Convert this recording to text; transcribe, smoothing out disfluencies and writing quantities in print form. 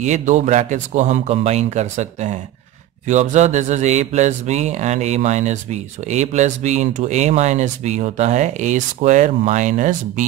ये दो ब्रैकेट्स को हम कंबाइन कर सकते हैं। If you observe, this is a plus b and a minus b. So a plus b into a minus b होता है a square minus b।